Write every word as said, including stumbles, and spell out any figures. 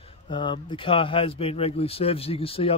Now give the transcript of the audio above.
Um, the car has been regularly serviced. You can see up.